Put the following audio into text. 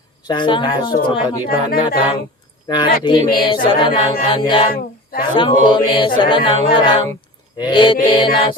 สังฆโสปฏิปันนตัง นาทิเมสรณังอัญญัง สังโฆเมสรณังวรัง เอเตนะ